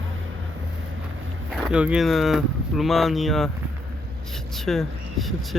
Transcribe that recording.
여기는 루마니아 시체.